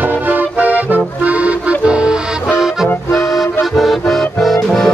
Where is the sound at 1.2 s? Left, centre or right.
Centre.